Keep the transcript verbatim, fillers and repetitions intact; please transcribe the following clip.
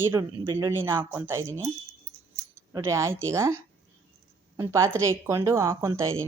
ಈರುಳ್ಳಿ ಬೆಳ್ಳುಳ್ಳಿನ ಹಾಕ್ಕೊತಾ ಇದ್ದೀನಿ. ನೋಡಿರಿ, ಆಯ್ತು. ಈಗ ಒಂದು ಪಾತ್ರೆ ಇಟ್ಕೊಂಡು ಹಾಕ್ಕೊತಾ ಇದ್ದೀನಿ.